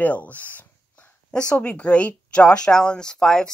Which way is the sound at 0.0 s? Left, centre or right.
Left.